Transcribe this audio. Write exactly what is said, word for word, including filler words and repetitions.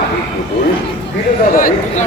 পুতুল ফিরোজাবাদে।